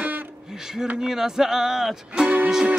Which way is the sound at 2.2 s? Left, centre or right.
Right.